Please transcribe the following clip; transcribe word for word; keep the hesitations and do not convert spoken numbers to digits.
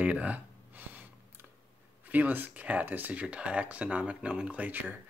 Data. Felis catus is your taxonomic nomenclature.